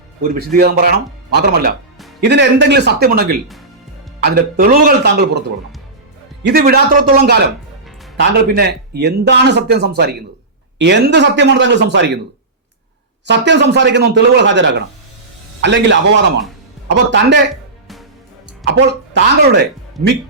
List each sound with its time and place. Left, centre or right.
0.2 s a man's voice: right
6.4 s a man's voice: right
13.2 s a man's voice: right
18.6 s a man's voice: right